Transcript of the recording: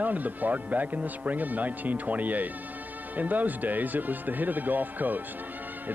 Founded the park back in the spring of 1928. In those days, it was the hit of the Gulf Coast. It